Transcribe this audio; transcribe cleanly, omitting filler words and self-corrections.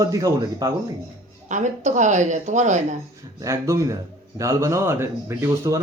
ভাত দিয়ে খাবো নাকি? পাগল নাকি? আমের তো খাওয়া হয়ে যায়, তোমার হয় না। একদমই না। ডাল বানাও আর ভেন্ডি পোস্ত বানাও।